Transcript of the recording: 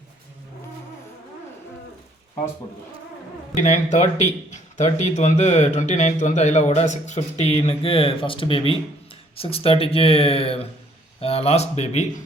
Pass போட்டுக்கோ. 29, 30, 30th வந்து 29th வந்து ஐலாவோட 6:15க்கு ஃபஸ்ட்டு பேபி, 6:30க்கு லாஸ்ட் பேபி.